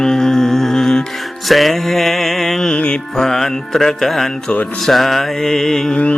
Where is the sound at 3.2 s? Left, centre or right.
Centre.